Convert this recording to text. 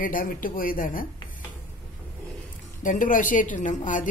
ഇടാൻ വിട്ടുപോയതാണ്. രണ്ട് പ്രാവശ്യമായിട്ടിടണം. ആദ്യം.